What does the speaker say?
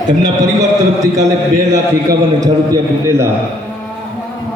એમના પરિવાર તરફથી કાલે 2,51,000 રૂપિયા બોલેલા.